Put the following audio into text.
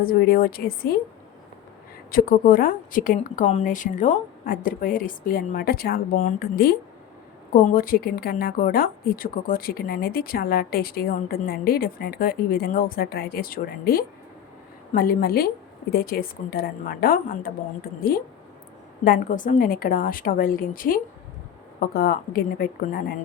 Video వచ్చేసి చుక్కకూర chicken కాంబినేషన్లో అద్దరిపోయే రెసిపీ అనమాట. చాలా బాగుంటుంది. గోంగూర చికెన్ కన్నా కూడా ఈ చుక్కకూర చికెన్ అనేది చాలా టేస్టీగా ఉంటుందండి. డెఫినెట్గా ఈ విధంగా ఒకసారి ట్రై చేసి చూడండి. మళ్ళీ మళ్ళీ ఇదే చేసుకుంటారనమాట, అంత బాగుంటుంది. దానికోసం నేను ఇక్కడ స్టవ్ వెలిగించి ఒక గిన్నె పెట్టుకున్నానండి.